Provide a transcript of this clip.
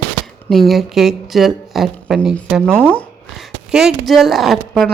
நீங்கள் cake gel add பண்ணிக்கணும். Cake gel add பண்ண.